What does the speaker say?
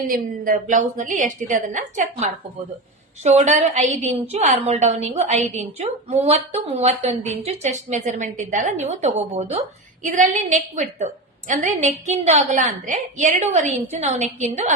ನಿಮ್ದು ಬ್ಲೌಸ್ ನಲ್ಲಿ ಎಷ್ಟಿದೆ ಅದನ್ನ ಚೆಕ್ ಮಾಡ್ಕೋಬಹುದು. ಶೋಲ್ಡರ್ 5 ಇಂಚು, ಆರ್ಮೋಲ್ ಡೌನಿಂಗ್ 5 ಇಂಚು, 30 31 ಇಂಚು ಚೆಸ್ಟ್ ಮೆಜರ್ಮೆಂಟ್ ಇದ್ದಾಗ ನೀವು ತಗೋಬಹುದು. ಇದರಲ್ಲಿ ನೆಕ್ ವಿಡ್ತ್ ಅಂದ್ರೆ ನೆಕ್ಕಿಂದು ಅಗಲ ಅಂದ್ರೆ 2.5 ಇಂಚು ನಾವು ನೆಕ್ಕಿಂದು.